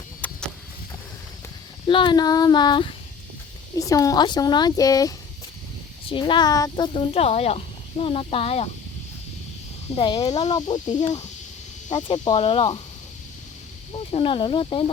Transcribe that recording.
Loj no mas ib xyoo ob xyoo no ces tsis laj tuaj tu nroj yom, loj no tas yom. Daim loj loj puag tim yog tab txhiaj pov lawm los. Ub, xyoo no lawv luaj teb ntau.